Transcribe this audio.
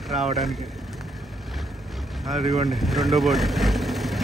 రావడానికి. అదిగోండి రెండో బోట్.